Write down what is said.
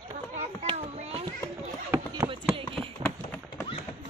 Iki bocil iki.